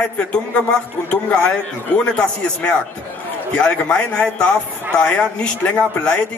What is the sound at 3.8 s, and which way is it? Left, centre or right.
A man's voice, centre.